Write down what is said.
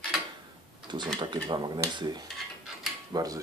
Tu są takie dwa magnesy. Bardzo